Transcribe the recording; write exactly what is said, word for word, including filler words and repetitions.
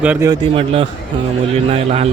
गर्दी होती म्हटलं अं, मुलींना लहान.